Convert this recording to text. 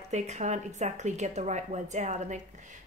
They can't exactly get the right words out, and they